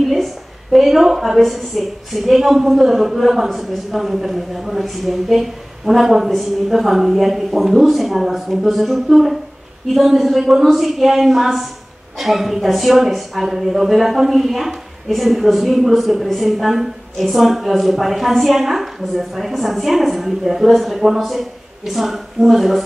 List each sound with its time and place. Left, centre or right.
0.0 s speech: centre